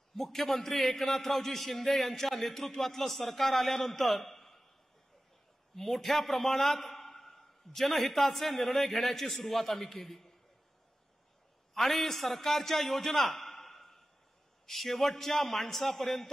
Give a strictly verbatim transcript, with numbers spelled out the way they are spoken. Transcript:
मुख्यमंत्री एकनाथरावजी शिंदे यांच्या नेतृत्वातलं सरकार आल्यानंतर मोठ्या प्रमाणात जनहिताचे निर्णय घेण्याची सुरुवात आम्ही केली आणि सरकारच्या योजना शेवटच्या माणसापर्यंत.